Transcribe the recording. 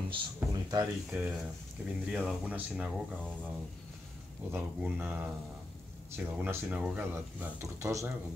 Unitari que vindria d'alguna sinagoga o d'alguna sinagoga de Tortosa.